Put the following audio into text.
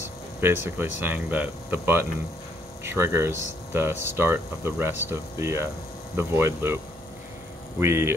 Basically saying that the button triggers the start of the rest of the void loop. We